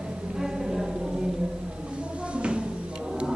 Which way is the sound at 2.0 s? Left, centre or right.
Right.